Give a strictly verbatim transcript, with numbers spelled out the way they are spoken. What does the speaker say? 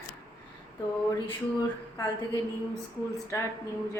তো রিশুর কাল থেকে new school start, new.